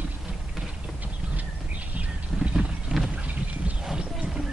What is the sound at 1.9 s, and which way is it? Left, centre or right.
Clip-clop, right.